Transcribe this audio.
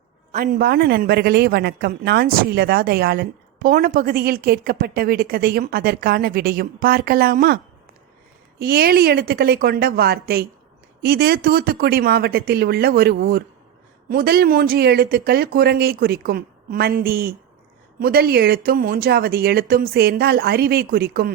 அன்பான நண்பர்களே வணக்கம். நான் ஸ்ரீலதா தயாளன். போன பகுதியில் கேட்கப்பட்ட விடுகதையும் அதற்கான விடையும் பார்க்கலாமா? 7 எழுத்துக்களை கொண்ட வார்த்தை. இது தூத்துக்குடி மாவட்டத்தில் உள்ள ஒரு ஊர். முதல் 3 எழுத்துக்கள் குரங்கை குறிக்கும். மந்தி. முதல் எழுத்தும் மூன்றாவது எழுத்தும் சேர்ந்தால் அறிவை குறிக்கும்.